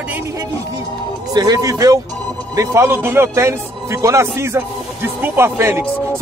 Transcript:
E me revivi. Você reviveu, nem falo do meu tênis, ficou na cinza. Desculpa, Fênix.